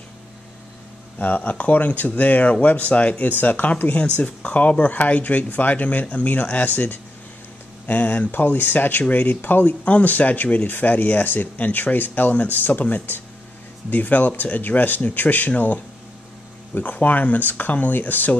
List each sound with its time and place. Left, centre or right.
1.1 s speech: left
8.3 s speech: left